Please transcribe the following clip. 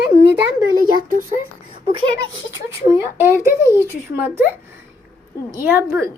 Neden böyle yattı sorarsan, bu kelebek hiç uçmuyor. Evde de hiç uçmadı. Ya bu,